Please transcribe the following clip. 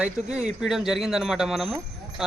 రైతుకి ఇప్పించడం జరిగిందనమాట మనము.